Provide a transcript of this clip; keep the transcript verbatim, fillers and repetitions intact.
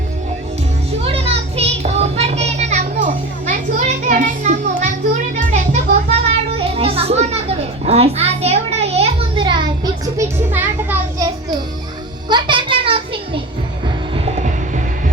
చూడు నోక్సి, నువ్వు ఇప్పటికైనా నమ్ము, మన సూర్యదేవుడని నమ్ము. మన సూర్యదేవుడు ఎంత గొప్పవాడు, ఎంత మహోన్నతుడు. ఆ దేవుడు ఏముందిరా పిచ్చి పిచ్చి నాటకాలు చేస్తూ. కొట్టండ్రా నోక్సింగ్ ని.